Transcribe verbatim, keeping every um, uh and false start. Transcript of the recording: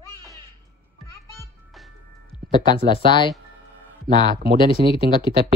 Tekan selesai. Nah, kemudian di sini tinggal kita pilih.